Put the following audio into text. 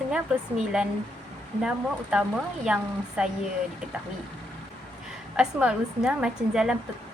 99 nama utama yang saya diketahui. Asmaul Husna macam jalan.